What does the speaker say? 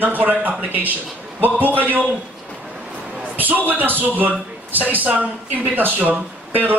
Ng correct application. Huwag po kayong sugod na sugod sa isang imbitasyon, pero